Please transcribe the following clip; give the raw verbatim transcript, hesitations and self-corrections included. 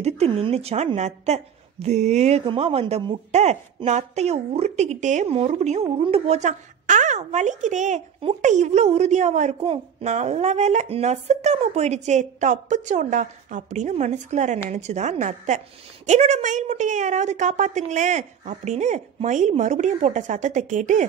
எதிர்த்து நின்னுச்சான் நத்தை. வேகமாக வந்த முட்டை நத்தையை உருட்டிக்கிட்டே மறுபடியும் உருண்டு போச்சான். ஆ வலிக்குதே, முட்டை இவ்வளோ உறுதியாவா இருக்கும், நல்ல வேலை நசுக்காம போயிடுச்சே, தப்புச்சோண்டா அப்படின்னு மனசுக்குள்ளார நினச்சுதான் நத்தை. என்னோட மயில் முட்டையை யாராவது காப்பாத்துங்களேன் அப்படின்னு மயில் மறுபடியும் போட்ட சத்தத்தை கேட்டு.